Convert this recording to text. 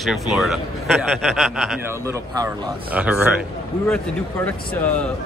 In Florida. Yeah, and, you know, a little power loss. All right. So we were at the new products.